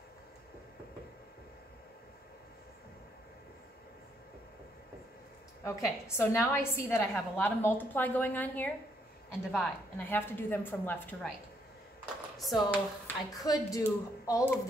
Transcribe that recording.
Okay, so now I see that I have a lot of multiply going on here and divide, and I have to do them from left to right. So I could do all of